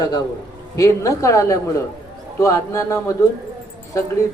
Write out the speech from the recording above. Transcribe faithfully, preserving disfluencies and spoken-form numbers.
जगावं हे न कळाल्यामुळं तो अज्ञानामधून सगळी.